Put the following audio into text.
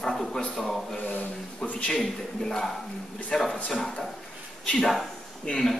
Fratto questo coefficiente della riserva frazionata ci dà un